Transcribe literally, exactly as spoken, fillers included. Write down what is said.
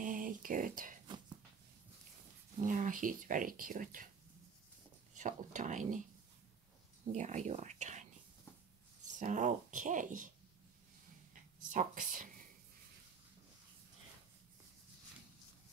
Hey, good. Yeah, he's very cute. So tiny. Yeah, you are tiny. So, okay. Socks.